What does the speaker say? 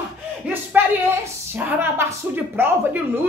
Experiência, arabaço de prova, de luz.